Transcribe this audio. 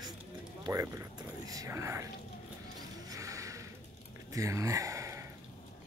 Este pueblo tradicional que tiene.